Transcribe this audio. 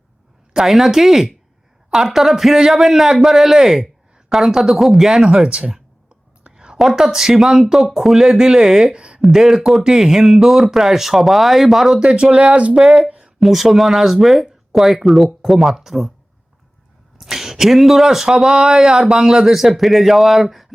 তাই নাকি? আর তারা ফিরে যাবেন না একবার এলে, কারণ তাদের খুব জ্ঞান হয়েছে। অর্থাৎ সীমান্ত খুলে দিলে 1.5 কোটি হিন্দুর প্রায় সবাই ভারতে চলে আসবে, মুসলমান আসবে কয়েক লক্ষ মাত্র। হিন্দুরা সবাই আর বাংলাদেশে ফিরে যাওয়ার।